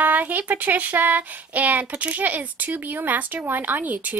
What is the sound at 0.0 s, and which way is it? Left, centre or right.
Speech, right.